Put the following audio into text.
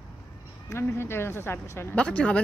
Nga minsan tayo nasasabi ko sana. Bakit nga ba?